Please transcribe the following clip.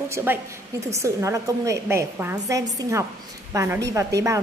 Chữa bệnh, nhưng thực sự nó là công nghệ bẻ khóa gen sinh học và nó đi vào tế bào.